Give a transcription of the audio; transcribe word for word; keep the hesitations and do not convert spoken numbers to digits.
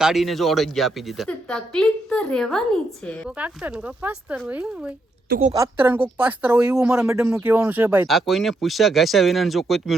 કાઢીને જો અડદિયા આપી દીધા. તકલીફ તો રહેવાની છે. કોક આગતર ને કોક પાસ્તર હોય એવું હોય. તો કોક આખ્તર અને કોક પાસ્તર હોય એવું મારા મેડમ નું કહેવાનું છે ભાઈ. આ કોઈને પૂછ્યા ઘાસ્યા વિના જો કોઈ.